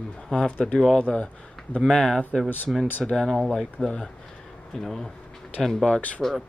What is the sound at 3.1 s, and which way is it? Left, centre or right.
Speech, centre.